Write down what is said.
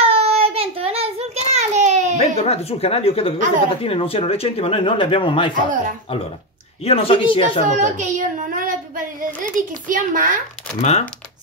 E bentornati sul canale! Bentornati sul canale, io credo che queste patatine non siano recenti, ma noi non le abbiamo mai fatte. Allora, io non so chi sia solo che io non ho la più pallida idea di chi sia, ma... Ma?